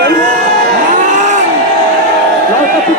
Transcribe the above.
লঞ্চটা।